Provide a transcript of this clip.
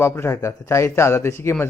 वापरू शकता. तर 40,000 त्याची किंमत.